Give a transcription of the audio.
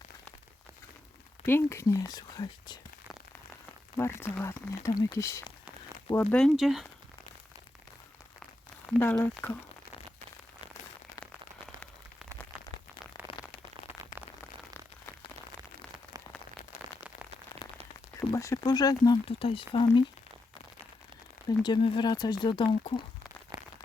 Pięknie, słuchajcie. Bardzo ładnie. Tam jakieś łabędzie daleko. Chyba się pożegnam tutaj z wami. Będziemy wracać do domku.